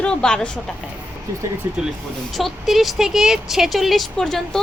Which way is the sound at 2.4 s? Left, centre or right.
Centre.